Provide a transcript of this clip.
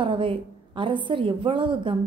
பறவை. அரசர் எவ்வளவு.